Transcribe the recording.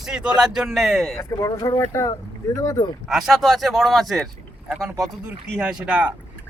তোলার জন্যে। আজকে বড় সড়ো একটা দিয়ে দেবো তো। আশা তো আছে বড় মাছের, এখন কতদূর কি হয় সেটা।